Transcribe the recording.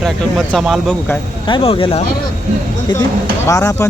ट्रॅक्टरमधचा माल बघू. काय काय भाव गेला? किती? 12.